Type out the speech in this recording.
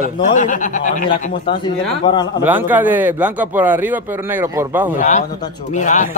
No, no, mira cómo están si se comparan a Blanca por arriba, pero negro por abajo. Mira, no están chucas. Mira,